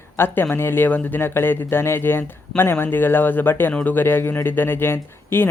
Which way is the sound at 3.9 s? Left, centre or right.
Left.